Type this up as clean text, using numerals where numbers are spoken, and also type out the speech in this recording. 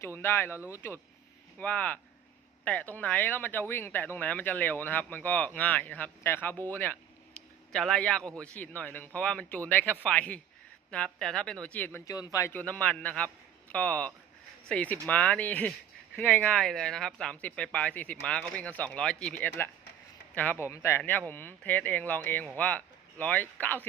จูนได้เรารู้จุด ว่า แตะตรงไหนแล้วมันจะวิ่งแตะตรงไหนมันจะเร็วนะครับ มันก็ง่ายนะครับ แต่คาบูเนี่ย จะไล่ยากกว่าหัวฉีดหน่อยหนึ่งเพราะว่ามันจูนได้แค่ไฟ นะครับ แต่ถ้าเป็นหัวฉีดมันจูนไฟจูนน้ำมันนะครับ ก็ 40 ม้านี่ ง่ายๆเลยนะครับ 30 ไปปลาย40 ม้าก็วิ่งกัน 200 GPS ละ นะครับผมแต่เนี้ยผม test เองลองเองผมว่า 190